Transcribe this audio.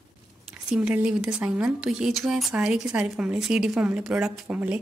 Similarly with the sine 1। तो ये जो है सारे के सारे फॉर्मूले, CD फॉर्मूले, प्रोडक्ट फॉर्मूले।